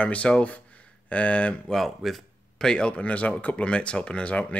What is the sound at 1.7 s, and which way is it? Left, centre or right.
Speech, centre.